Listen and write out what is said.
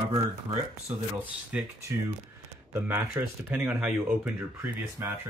Rubber grip so that it'll stick to the mattress. Depending on how you opened your previous mattress.